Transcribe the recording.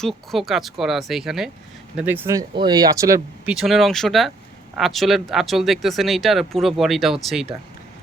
সূক্ষ্ম কাজ করা আছে এখানে। এটা দেখতেছেন ওই আঁচলের পিছনের অংশটা, আঁচল দেখতেছেন এইটা, আর পুরো বডিটা হচ্ছে এইটা।